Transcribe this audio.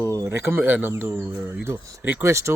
ನಮ್ಮದು ಇದು ರಿಕ್ವೆಸ್ಟು.